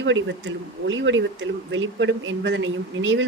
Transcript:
வடிவத்திலும் ஒளி வடிவத்திலும் வெளிப்படும் என்பதனையும் நினைவில்.